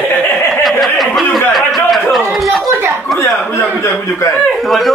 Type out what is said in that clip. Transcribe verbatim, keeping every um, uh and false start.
Karibu, kuja ukae. Watoto. Nakuja. Kuja, kuja, kuja, kuja ukae. Watoto.